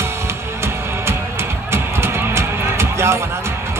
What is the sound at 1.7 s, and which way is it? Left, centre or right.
Music, right.